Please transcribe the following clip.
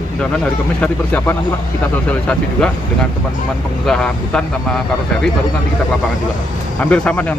Mudah-mudahan hari Kamis tadi persiapan nanti Pak, kita sosialisasi juga dengan teman-teman pengusaha angkutan sama karoseri, baru nanti kita ke lapangan juga. Hampir sama dengan